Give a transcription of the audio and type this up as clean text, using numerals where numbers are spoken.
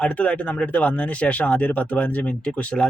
അടുത്തതായിട്ട് നമ്മുടെ അടുത്ത് വന്നതിന് ശേഷം ആദ്യം ഒരു 10-15 മിനിറ്റ് കുശല.